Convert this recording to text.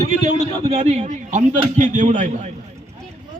దేవుడు కాదు కానీ అందరికీ దేవుడు ఆయన.